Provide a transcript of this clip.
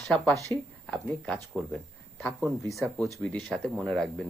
পাশাপাশি আপনি কাজ করবেন। থাকুন ভিসা কোচ বিডির সাথে, মনে রাখবেন।